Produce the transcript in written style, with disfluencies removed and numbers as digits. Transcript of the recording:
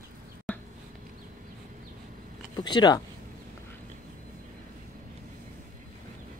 북실아.